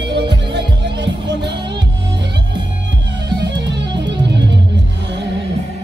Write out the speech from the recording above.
กำลังใจให้กันและกันทุกคนนะ